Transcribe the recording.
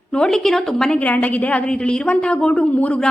ನೋಡ್ಲಿಕ್ಕೇನೋ ತುಂಬಾನೇ ಗ್ರ್ಯಾಂಡ್ ಆಗಿದೆ, ಆದ್ರೆ ಇದರಲ್ಲಿ ಇರುವಂತಹ ಗೋಲ್ಡ್ 3 ಗ್ರಾಮ್.